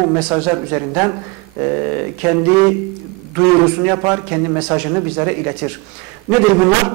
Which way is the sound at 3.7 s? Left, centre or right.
Centre.